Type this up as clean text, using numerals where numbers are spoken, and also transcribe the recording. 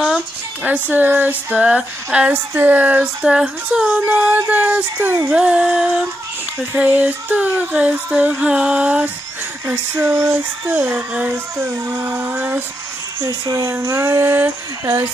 S, S, S, S, S, Resto, Resto, Haus, S, S, Resto, Haus, S, S.